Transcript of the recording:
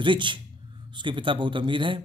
rich, उसके पिता बहुत अमीर हैं।